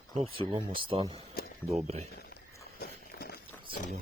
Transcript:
Ну, в цілому стан добрий. В цілому.